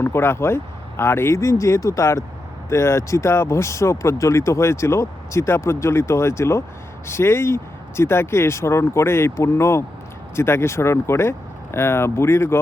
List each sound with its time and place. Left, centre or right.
0.0 s speech: left